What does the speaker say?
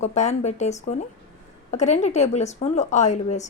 ఒక ప్యాన్ పెట్టేసుకొని ఒక 2 టేబుల్ స్పూన్లు ఆయిల్ వేసి.